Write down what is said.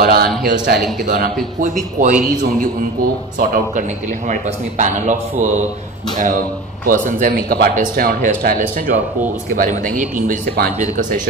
दौरान, hair styling के दौरान फिर कोई भी क्वेरीज होंगी उनको सॉर्ट आउट करने के लिए हमारे पास में panel of person है, मेकअप आर्टिस्ट हैं और हेयर स्टाइलिस्ट हैं जो आपको उसके बारे में बताएंगे। ये 3 बजे से 5 बजे तक का सेशन।